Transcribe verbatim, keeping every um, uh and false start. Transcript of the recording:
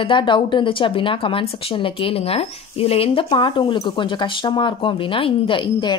ஏதாவது டவுட் இருந்துச்சு அப்படின்னா கமெண்ட் செக்ஷனில் கேளுங்க. இதில் எந்த பார்ட் உங்களுக்கு கொஞ்சம் கஷ்டமாக இருக்கும் அப்படின்னா இந்த இந்த.